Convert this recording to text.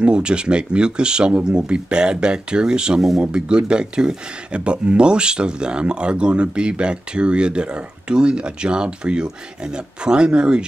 Will just make mucus. Some of them will be bad bacteria. Some of them will be good bacteria. But most of them are going to be bacteria that are doing a job for you. And the primary